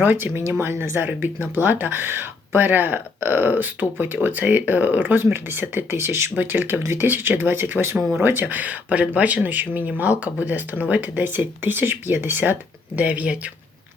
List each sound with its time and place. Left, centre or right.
0.0 s speech: right
1.6 s speech: right
5.2 s speech: right
6.3 s speech: right
6.8 s speech: right
7.1 s speech: right
13.0 s speech: right